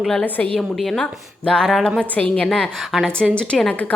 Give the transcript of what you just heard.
உங்களால் செய்ய முடியும்னா தாராளமாக செய்யுங்கண்ணே. ஆனால் செஞ்சுட்டு எனக்கு.